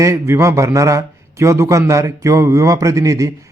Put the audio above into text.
विमा भरणारा किंवा दुकानदार किंवा विमा प्रतिनिधी.